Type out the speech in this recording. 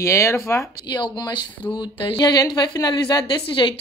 Erva e algumas frutas. E a gente vai finalizar desse jeito.